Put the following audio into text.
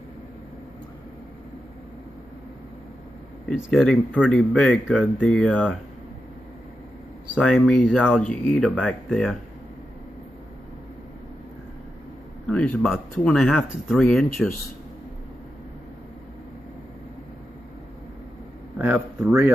It's getting pretty big, the Siamese algae eater back there. And he's about 2.5 to 3 inches. I have three